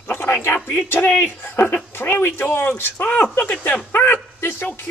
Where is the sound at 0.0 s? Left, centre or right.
Left.